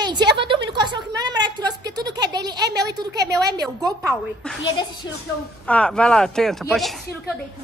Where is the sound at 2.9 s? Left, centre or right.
Centre.